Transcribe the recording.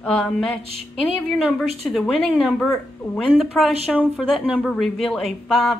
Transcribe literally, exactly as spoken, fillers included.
Uh, match any of your numbers to the winning number. When the prize shown for that number, reveal a five.